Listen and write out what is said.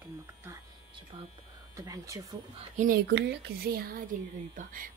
المقطع شباب. طبعا شوفوا هنا يقول لك زي هذه العلبة.